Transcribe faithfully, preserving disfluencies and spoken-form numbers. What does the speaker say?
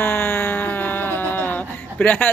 Berhasil.